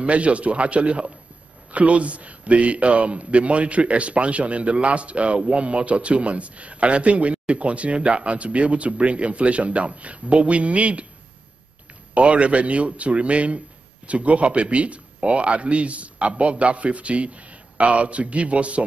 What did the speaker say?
Measures to actually help close the monetary expansion in the last 1 month or 2 months. And I think we need to continue that and to be able to bring inflation down. But we need oil revenue to go up a bit, or at least above that 50, to give us some.